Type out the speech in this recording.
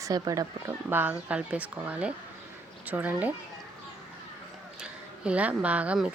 అయిపోయేటప్పుడు బాగా కలిపేసుకోవాలి. చూడండి, ఇలా బాగా మిక్స్.